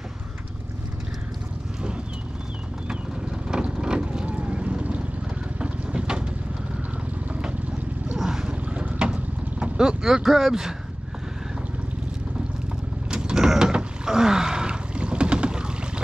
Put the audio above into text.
Oh, got crabs.